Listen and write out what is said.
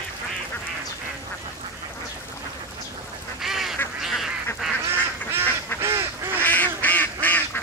(no speech)